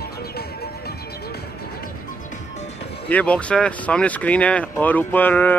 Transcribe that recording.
ये बॉक्स है, सामने स्क्रीन है और ऊपर।